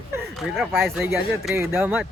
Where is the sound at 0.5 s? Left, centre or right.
Centre.